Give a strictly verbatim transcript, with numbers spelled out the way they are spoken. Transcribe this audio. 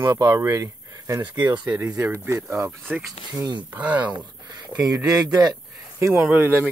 Up already, and the scale said he's every bit of sixteen pounds. Can you dig that? He won't really let me.